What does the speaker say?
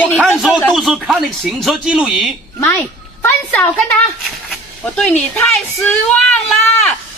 我看书都是看那个行车记录仪。没，分手跟他。我对你太失望了。